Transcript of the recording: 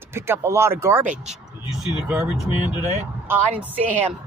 Pick up a lot of garbage. Did you see the garbage man today? I didn't see him.